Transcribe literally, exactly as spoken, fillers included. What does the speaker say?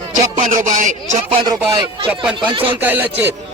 छप्पन रुपये, छप्पन रुपये, छप्पन, पंचावन्न काय.